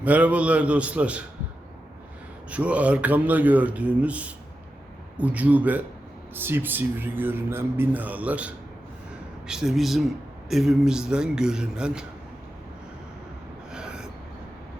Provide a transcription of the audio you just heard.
Merhabalar dostlar. Şu arkamda gördüğünüz ucube sipsivri görünen binalar işte bizim evimizden görünen.